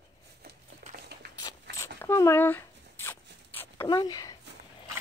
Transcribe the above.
Come on, Marla. Come on.